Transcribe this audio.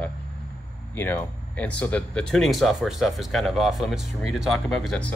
You know, and so the tuning software stuff is kind of off limits for me to talk about because that's